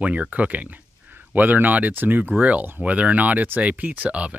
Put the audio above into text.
when you're cooking. Whether or not it's a new grill, whether or not it's a pizza oven.